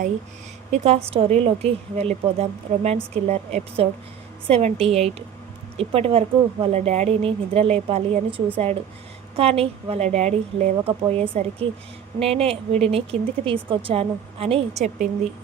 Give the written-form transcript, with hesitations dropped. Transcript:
ఇక స్టోరీలోకి వెళ్ళిపోదాం. Romance killer episode 78. ఇప్పటి వరకు వాళ్ళ డాడీని నిద్ర లేపాలి అని చూశాడు. కానీ వాళ్ళ డాడీ లేవకపోయేసరికి నేనే వీడిని కిందికి తీసుకొచ్చాను అని చెప్పింది.